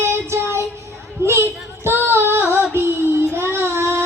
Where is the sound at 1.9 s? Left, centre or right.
Right.